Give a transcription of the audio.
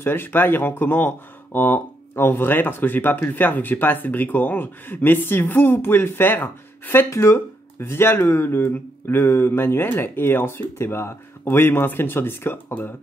Je sais pas, il rend comment en vrai, parce que j'ai pas pu le faire vu que j'ai pas assez de briques orange. Mais si vous, vous pouvez le faire, faites-le via le manuel. Et ensuite, eh bah, envoyez-moi un screen sur Discord.